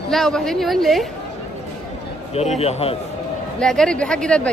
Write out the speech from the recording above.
لا وبعدين يقول لي إيه؟ جرب يا حاج. لا جرب يا حاج ده.